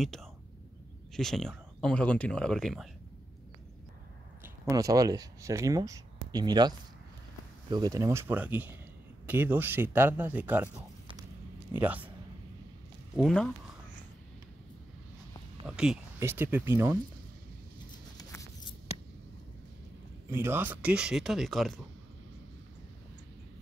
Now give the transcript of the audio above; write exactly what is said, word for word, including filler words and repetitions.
Sí, señor. Vamos a continuar a ver qué hay más. Bueno, chavales, seguimos y mirad lo que tenemos por aquí. Qué dos setardas de cardo. Mirad. Una. Aquí, este pepinón. Mirad qué seta de cardo.